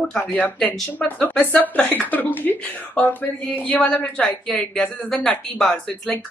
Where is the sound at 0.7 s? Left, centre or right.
Left.